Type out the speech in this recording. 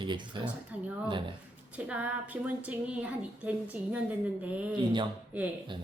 얘기해 주세요. 설탕이요. 네네. 제가 비문증이 한 된 지 2년 됐는데. 2년. 예. 네네.